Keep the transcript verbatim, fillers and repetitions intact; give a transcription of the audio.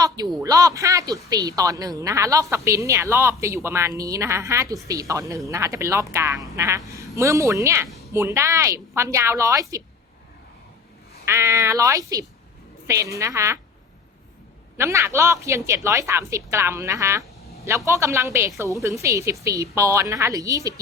อกอยู่รอบ ห้าจุดสี่ ต่อ หนึ่ง นะคะ รอก spin เนี่ยรอบจะอยู่ประมาณนี้นะคะ ห้าจุดสี่ ต่อ หนึ่ง นะคะ จะเป็นรอบกลางนะคะ มือหมุนเนี่ยหมุนได้ความยาว ร้อยสิบ อ่า ร้อยสิบ เซนนะคะ น้ำหนักรอกเพียง เจ็ดร้อยสามสิบ กรัมนะคะ แล้วก็กำลังเบรกสูงถึง สี่สิบสี่ ปอนด์นะคะ หรือ ยี่สิบ